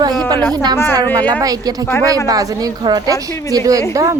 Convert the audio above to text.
আহি পালোহি নামচাই আৰু মালাবা এতিয়া থাকিব এই বাজনীৰ ঘৰতে, যিহেতু একদম।